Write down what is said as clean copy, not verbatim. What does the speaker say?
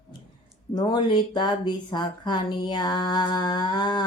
Nolita Bisakhania.